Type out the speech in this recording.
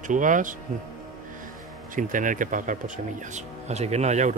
Lechugas sin tener que pagar por semillas. Así que nada, ya.